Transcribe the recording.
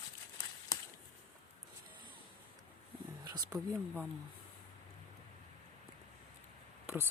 Розповім вам про